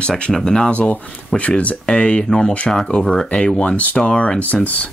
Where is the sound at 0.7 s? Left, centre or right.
Left.